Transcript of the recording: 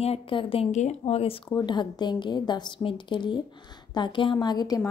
Add कर देंगे और इसको ढक देंगे 10 मिनट के लिए, ताकि हमारे टमाटर।